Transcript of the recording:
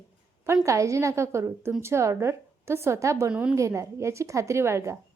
पण काळजी नका करू, तुमची ऑर्डर तो स्वतः बनवून घेणार याची खात्री बाळगा.